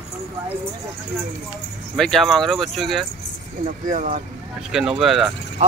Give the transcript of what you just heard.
भाई क्या मांग रहे हो बच्चों के? 90,000। इसके 90,000।